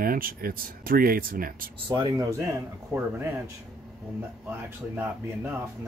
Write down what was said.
Inch, it's 3/8 of an inch. Sliding those in a quarter of an inch will actually not be enough, and